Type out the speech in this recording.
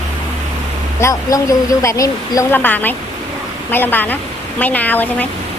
แล้วลุงอยู่แบบนี้ลุงลำบากไหม ไม่ลำบากนะ ไม่หนาวใช่ไหม?